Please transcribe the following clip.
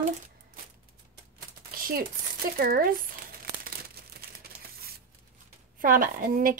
Cute stickers from Nikki.